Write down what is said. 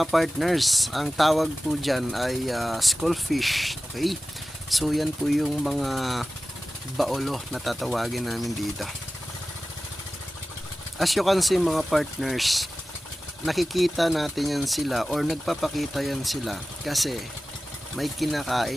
Partners, ang tawag po dyan ay skullfish. Okay? So yan po yung mga baolo na tatawagin namin dito. As you can see mga partners, nakikita natin yan sila or nagpapakita yan sila kasi may kinakain.